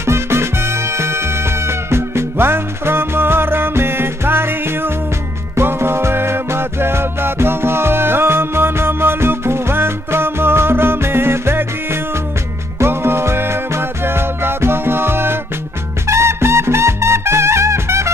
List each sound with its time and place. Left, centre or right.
0.0 s music: right